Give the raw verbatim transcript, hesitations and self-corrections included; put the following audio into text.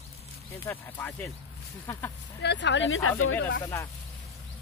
现在才发现，在草里面才多是吧？真的。